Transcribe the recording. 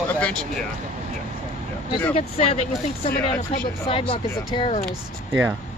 Eventually, yeah. I think it's sad that you think somebody on a public sidewalk is a terrorist. Yeah.